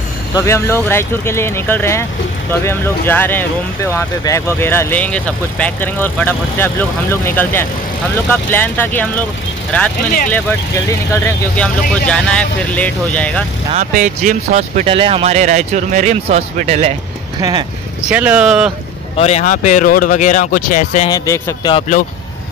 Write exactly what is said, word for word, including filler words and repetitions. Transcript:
तो अभी हम लोग रायचूर के लिए निकल रहे हैं। तो अभी हम लोग जा रहे हैं रूम पे, वहाँ पे बैग वगैरह लेंगे, सब कुछ पैक करेंगे और फटाफट से अब लोग हम लोग निकलते हैं। हम लोग का प्लान था कि हम लोग रात में निकले, बट जल्दी निकल रहे हैं क्योंकि हम लोग को जाना है, फिर लेट हो जाएगा। यहाँ पे जिम्स हॉस्पिटल है, हमारे रायचूर में रिम्स हॉस्पिटल है। चलो, और यहाँ पे रोड वगैरह कुछ ऐसे हैं, देख सकते हो आप लोग।